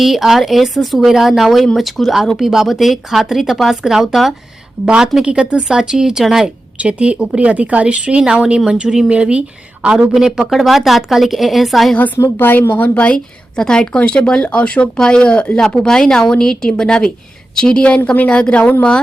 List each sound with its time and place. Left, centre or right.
0.0 s a woman's voice: centre
4.9 s speech: centre
6.4 s a woman's voice: right
10.2 s a woman's voice: centre
12.4 s a woman's voice: left
13.6 s a woman's voice: centre
14.9 s a woman's voice: centre